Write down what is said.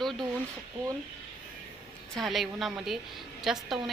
धुवून सुकून झालंय उन्हामध्ये. जास्त ऊन.